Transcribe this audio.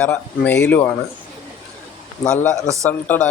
മെയിലുമാണ്. നല്ല റിസൾട്ടഡ്.